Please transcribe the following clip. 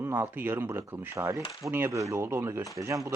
Altı yarım bırakılmış hali. Bu niye böyle oldu onu da göstereceğim. Bu da